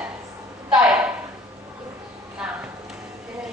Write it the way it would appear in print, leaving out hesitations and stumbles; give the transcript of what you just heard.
طيب، نعم.